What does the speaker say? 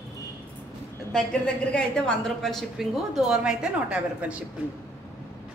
దగ్గర దగ్గరగా అయితే 100 రూపాయల షిప్పింగు, దూరం అయితే 150 రూపాయల షిప్పింగ్.